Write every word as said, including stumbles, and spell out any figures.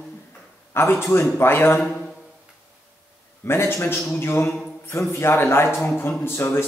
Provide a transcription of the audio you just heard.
Abitur in Bayern, Managementstudium, fünf Jahre Leitung, Kundenservice.